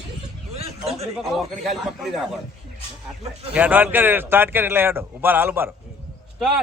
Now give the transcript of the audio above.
આ ઓકળી ખાલી પકડી રાખવાની. હેડવાન કરે, સ્ટાર્ટ કરે એટલે હેડો. ઉભા રહો, હાલ ઉભા રહો. સ્ટાર્ટ.